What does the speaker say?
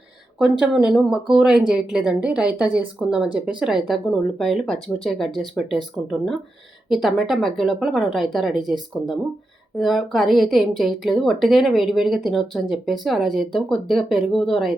కొంచెం నేను కూర ఏం చేయట్లేదండి, రైతా చేసుకుందామని చెప్పేసి రైతాకు కూడా ఉల్లిపాయలు పచ్చిమిర్చి కట్ చేసి పెట్టేసుకుంటున్నా. ఈ టమాటా మగ్గే లోపల మనం రైతా రెడీ చేసుకుందాము. కర్రీ అయితే ఏం చేయట్లేదు, వట్టిదైనా వేడివేడిగా తినొచ్చు అని చెప్పేసి అలా చేద్దాం. కొద్దిగా పెరుగుతో రైతా.